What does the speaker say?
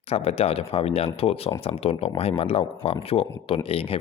ข้าพเจ้าจะพาวิญญาณโทษสองสามตนออกมาให้มันเล่าความชั่วของตนเองให้